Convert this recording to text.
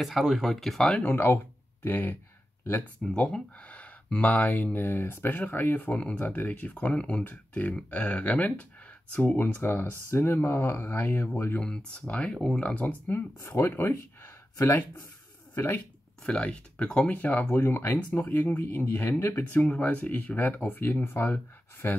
Es hat euch heute gefallen und auch die letzten Wochen meine Special-Reihe von unserem Detektiv Conan und dem Remment zu unserer Cinema-Reihe Volume 2. Und ansonsten freut euch, vielleicht bekomme ich ja Volume 1 noch irgendwie in die Hände, beziehungsweise ich werde auf jeden Fall versuchen,